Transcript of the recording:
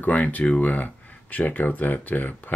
Going to check out that